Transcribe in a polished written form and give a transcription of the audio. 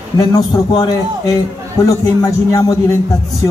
Nel nostro cuore e quello che immaginiamo diventa azione.